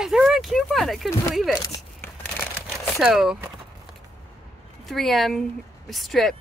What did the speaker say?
They were on coupon. I couldn't believe it. So 3M strip.